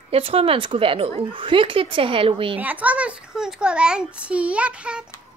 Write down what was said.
Jeg troede, man skulle være noget uhyggeligt til Halloween. Jeg tror, hun skulle være en tigerkat.